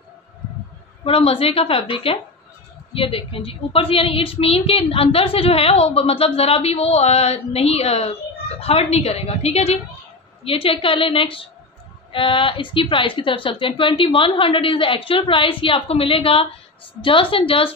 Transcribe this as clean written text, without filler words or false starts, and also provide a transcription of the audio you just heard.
बड़ा मज़े का फैब्रिक है। ये देखें जी, ऊपर से यानी it's mean के अंदर से जो है वो मतलब ज़रा भी वो नहीं हर्ट नहीं करेगा, ठीक है जी। ये चेक कर लें। नेक्स्ट इसकी प्राइस की तरफ चलते हैं। 2100 is the actual price। ये आपको मिलेगा just and just।